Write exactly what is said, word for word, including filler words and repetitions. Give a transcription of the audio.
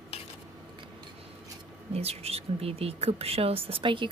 These are just gonna be the Koopa shells, the spiky